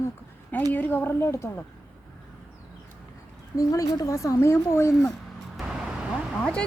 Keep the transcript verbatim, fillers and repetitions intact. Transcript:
നോക്ക്, ഞാൻ ഈ ഒരു കവറല്ലേ എടുത്തുള്ളൂ. നിങ്ങളിങ്ങോട്ട് വാ, സമയം പോയെന്ന്. ആ ആ.